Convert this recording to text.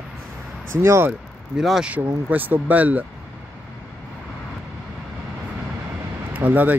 Signori, vi lascio con questo bel, guardate.